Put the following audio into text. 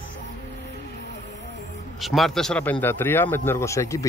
Smart 453 με την εργοστασιακή.